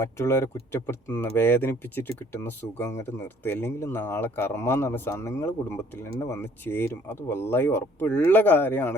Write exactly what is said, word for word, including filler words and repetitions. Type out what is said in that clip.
മറ്റുള്ളവരെ കുറ്റപ്പെടുത്തുന്ന, വേദനിപ്പിച്ചിട്ട് കിട്ടുന്ന സുഖം അങ്ങോട്ട് നിർത്തുക. അല്ലെങ്കിൽ നാളെ കർമ്മ എന്ന് പറഞ്ഞ സാധനം നിങ്ങളുടെ കുടുംബത്തിൽ തന്നെ വന്ന് ചേരും. അത് വല്ലായി ഉറപ്പുള്ള കാര്യമാണ്.